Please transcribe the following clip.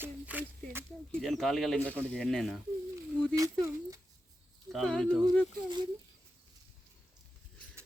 ಏನು ಕಾಲಿಗೆಲ್ಲ ಹಿಂಗೆ ಹಾಕೊಂಡಿದ್ದೆ ಎಣ್ಣೆನ? ಉರಿ ಸ್ವಾಮಿ. ಕಾಲು ಉರಿತಾವ? ಊರಕ್ಕಾಗಲ್ಲ.